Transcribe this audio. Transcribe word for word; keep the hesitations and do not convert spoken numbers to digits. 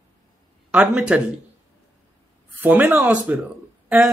Admittedly, Fomena Hospital.